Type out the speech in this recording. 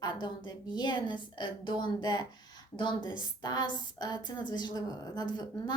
A dónde vienes, dónde estás. Це надзвичайно.